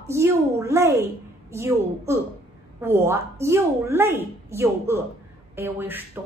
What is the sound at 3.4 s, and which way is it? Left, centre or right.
A woman's voice, centre.